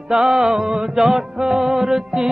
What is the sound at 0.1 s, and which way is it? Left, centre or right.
Music, centre.